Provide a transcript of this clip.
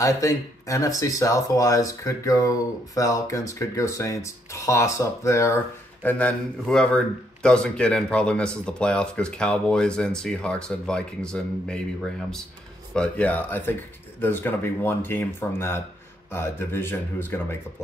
I think NFC South-wise could go Falcons, could go Saints, toss up there. And then whoever doesn't get in probably misses the playoffs because Cowboys and Seahawks and Vikings and maybe Rams. But yeah, I think there's going to be one team from that division who's going to make the playoffs.